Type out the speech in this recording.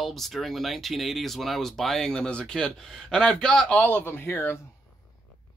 During the 1980s when I was buying them as a kid. And I've got all of them here.